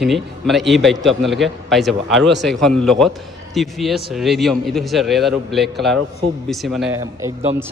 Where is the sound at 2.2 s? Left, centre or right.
Right.